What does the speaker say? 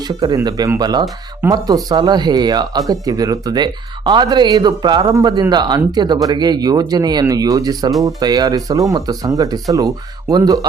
ಪೋಷಕರಿಂದ ಬೆಂಬಲ ಮತ್ತು ಸಲಹೆಯ ಅಗತ್ಯವಿರುತ್ತದೆ. ಆದರೆ ಇದು ಪ್ರಾರಂಭದಿಂದ ಅಂತ್ಯದವರೆಗೆ ಯೋಜನೆಯನ್ನು ಯೋಜಿಸಲು, ತಯಾರಿಸಲು ಮತ್ತು ಸಂಘಟಿಸಲು ಒಂದು.